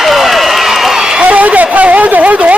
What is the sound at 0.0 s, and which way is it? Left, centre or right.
Run, centre.